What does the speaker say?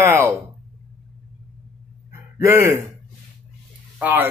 Now. Yeah. All right.